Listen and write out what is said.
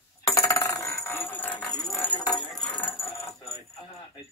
Thank you. What's your reaction?